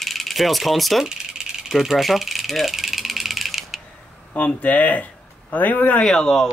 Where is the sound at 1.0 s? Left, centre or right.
Centre.